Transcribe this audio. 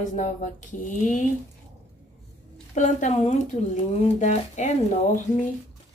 Nova aqui. Planta muito linda, enorme.